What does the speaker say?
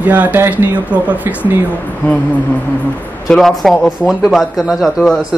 या अटैच नहीं हो, प्रॉपर फिक्स नहीं हो। चलो, आप फ़ोन पे बात करना चाहते हो।